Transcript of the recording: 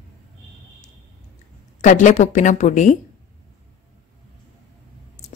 ಕಡಲೆ ಪೊಪ್ಪಿನ ಪುಡಿ.